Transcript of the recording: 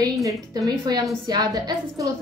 Rayner, que também foi anunciada. Essas